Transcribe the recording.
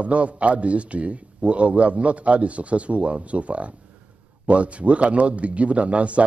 Not had the history, we have not had a successful one so far, but we cannot be given an answer.